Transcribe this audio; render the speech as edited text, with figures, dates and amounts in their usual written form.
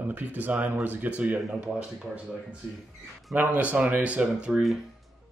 On the Peak Design, where's the Gitzo? You have no plastic parts that I can see. Mounting this on an A7 III.